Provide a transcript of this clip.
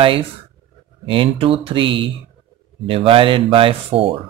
5 into 3 divided by 4.